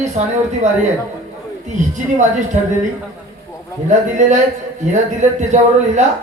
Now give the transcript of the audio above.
सानेवरती वारी आहे ती हिची माझीच ठरलेली. हिला दिलेलं आहे, हिला दिलं, त्याच्याबरोबर हिला.